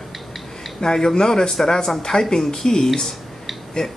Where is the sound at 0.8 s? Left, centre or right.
Centre.